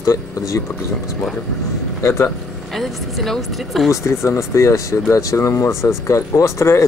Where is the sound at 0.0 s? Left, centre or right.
Left.